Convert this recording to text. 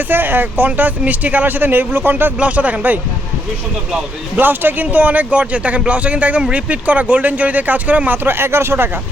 Contrast মিষ্টি colour সাথে navy blue contrast. ব্লাউজটা দেখেন ভাই, খুবই সুন্দর ব্লাউজ। ব্লাউজটা কিন্তু অনেক গর্জিয়াস। দেখেন ব্লাউজটা কিন্তু একদম রিপিট করা, গোল্ডেন জরি দিয়ে কাজ করা, মাত্র 1100 টাকা।